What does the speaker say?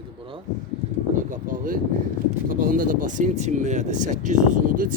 Bura. Bu da qapağı. Qabağında da basin çimməyədir. 8 uzunudur.